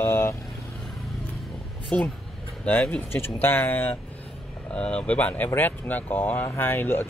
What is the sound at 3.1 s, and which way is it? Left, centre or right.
Speech, left.